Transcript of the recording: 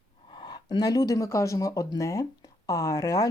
На люди ми кажемо одне, а реально.